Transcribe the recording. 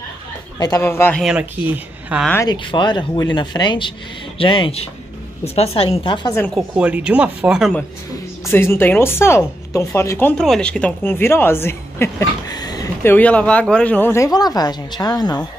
Aí tava varrendo aqui a área aqui fora, a rua ali na frente. Gente, os passarinhos tá fazendo cocô ali de uma forma que vocês não têm noção. Tão fora de controle, acho que tão com virose. Eu ia lavar agora de novo, nem vou lavar, gente. Ah, não.